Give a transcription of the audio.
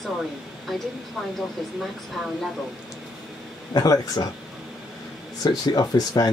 Sorry, I didn't find office max power level. Alexa, switch the office fan.